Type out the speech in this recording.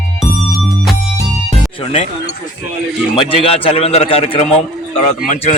చూడండి, ఈ మజ్జిగ చలివేంద్ర కార్యక్రమం, తర్వాత మంచినీళ్ళ.